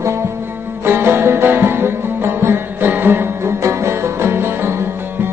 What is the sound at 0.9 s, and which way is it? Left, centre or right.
Music, right.